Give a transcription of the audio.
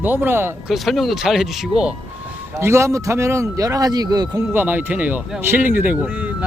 너무나 그 설명도 잘 해주시고 이거 한번 타면은 여러 가지 그 공부가 많이 되네요. 네, 힐링도 되고. 우리.